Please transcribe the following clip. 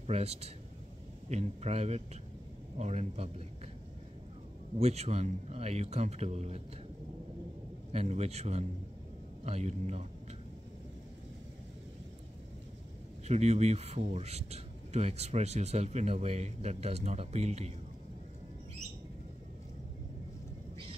Expressed in private or in public? Which one are you comfortable with and which one are you not? Should you be forced to express yourself in a way that does not appeal to you?